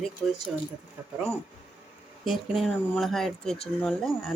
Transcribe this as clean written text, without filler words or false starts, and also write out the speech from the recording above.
கொதித்து வந்ததுக்கப்புறம் ஏற்கனவே நம்ம மிளகா எடுத்து வச்சுருந்தோம்ல.